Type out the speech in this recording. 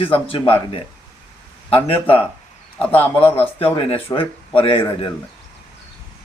हीच आमची मागणी आहे. अन्यथा आता आम्हाला रस्त्यावर येण्याशिवाय पर्याय राहिलेला नाही.